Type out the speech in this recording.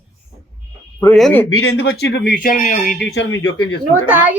ఇప్పుడు ఏంది? మీరు ఎందుకు వచ్చిండ్రు? మీ విషయాలు మేము ఇంటి విషయాలు మేము జోక్యం చేసుకుంటాం. నువ్వు తాగి.